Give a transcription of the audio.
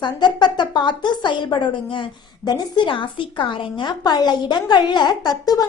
சந்தர்ப்பத்தை பார்த்து செயல்படணுங்க. தனுசு ராசிக்காரங்க பல இடங்கள்ல தத்துவ.